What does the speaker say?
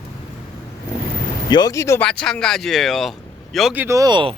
여기도 마찬가지예요. 여기도.